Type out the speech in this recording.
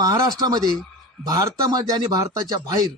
महाराष्ट्रामध्ये, भारतामध्ये आणि भारताच्या बाहेर.